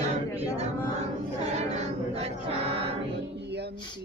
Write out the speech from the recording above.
Dhammaṃ saraṇaṃ gacchāmi. Tatiyampi.